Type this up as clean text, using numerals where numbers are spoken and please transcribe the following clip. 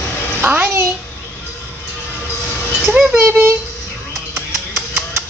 Ani, come here, baby.